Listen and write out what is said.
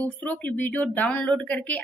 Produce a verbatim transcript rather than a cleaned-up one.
दूसरों की video download करके।